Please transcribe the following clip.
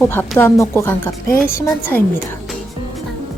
밥도 안 먹고 간 카페 심한차입니다.